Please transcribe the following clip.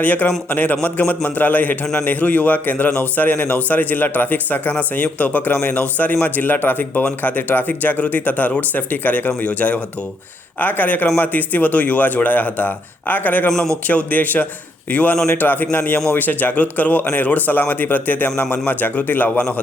કાર્યક્રમ અને રમતગમત મંત્રાલય હેઠળના નહેરુ યુવા કેન્દ્ર નવસારી અને નવસારી જિલ્લા ટ્રાફિક શાખાના સંયુક્ત ઉપક્રમે નવસારીમાં જિલ્લા ટ્રાફિક ભવન ખાતે ટ્રાફિક જાગૃતિ તથા રોડ સેફ્ટી કાર્યક્રમ યોજાયો હતો. આ કાર્યક્રમમાં 30થી વધુ યુવા જોડાયા હતા. આ કાર્યક્રમનો મુખ્ય ઉદ્દેશ યુવાનોને ટ્રાફિકના નિયમો વિશે જાગૃત કરવો અને રોડ સલામતી પ્રત્યે તેમના મનમાં જાગૃતિ લાવવાનો હતો.